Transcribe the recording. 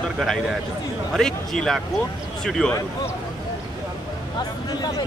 गराइरहेछ हरेक जिल्लाको सिडिओहरू।